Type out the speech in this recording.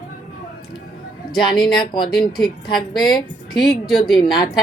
জানি না কদিন ঠিক থাকবে, ঠিক যদি না।